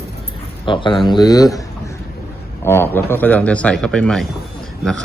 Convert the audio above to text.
ก็กำลังรื้อ ออกแล้วก็กำลังจะใส่เข้าไปใหม่ นะค